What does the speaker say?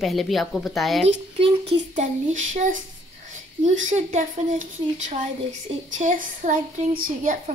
पहले भी आपको बताया। This drink is delicious. You should definitely try this. It tastes like drinks you get from